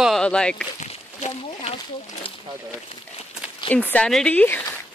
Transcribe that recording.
Like insanity.